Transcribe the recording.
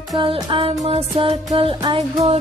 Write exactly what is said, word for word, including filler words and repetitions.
I'm a circle, I go.